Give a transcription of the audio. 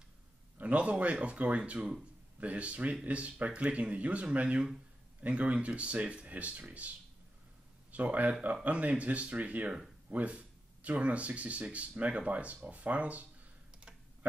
Another way of going to the history is by clicking the user menu and going to Saved Histories. So I had an unnamed history here with 266 megabytes of files. I